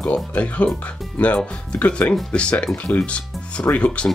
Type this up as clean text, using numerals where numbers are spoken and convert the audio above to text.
got a hook. Now, the good thing, this set includes 3 hooks in